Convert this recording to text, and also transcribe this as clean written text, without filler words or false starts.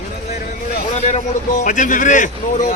323కు. 18 free. 100.